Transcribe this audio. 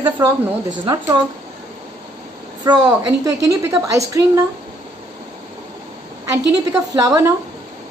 The frog? No, this is not frog. Frog. And can you pick up ice cream now? And can you pick up flower now?